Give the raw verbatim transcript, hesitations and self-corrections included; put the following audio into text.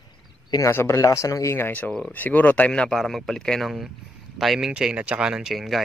Yun nga, sobrang lakas na ng ingay. So siguro time na para magpalit kayo ng timing chain at saka ng chain guide.